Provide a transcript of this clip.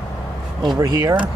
Over here.